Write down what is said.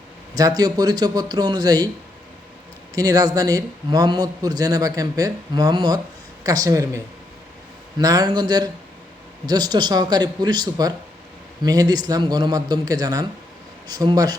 জাতীয় পরিচয়পত্র অনুযায়ী তিনি রাজধানীর মোহাম্মদপুর জেনেভা ক্যাম্পের মোহাম্মদ কাশেমের মেয়ে। নারায়ণগঞ্জের জ্যেষ্ঠ সহকারী পুলিশ সুপার মেহেদী ইসলাম গণমাধ্যমকে জানান, সোমবার।